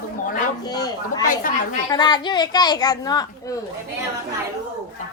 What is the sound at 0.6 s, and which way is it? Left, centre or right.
Speech, centre.